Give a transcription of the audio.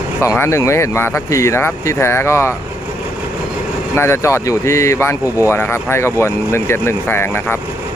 251ไม่เห็นมาสักทีนะครับ ที่แท้ก็ น่าจะจอดอยู่ที่บ้านคูบัวนะครับ ให้ขบวน 171 แซงนะครับ